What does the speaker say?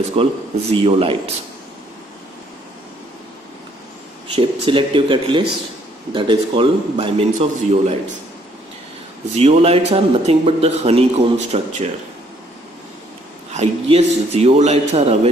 Is called zeolites. Shape selective catalyst, that is called by means of zeolites. Zeolites are nothing but the honeycomb structure. Highest zeolites are available.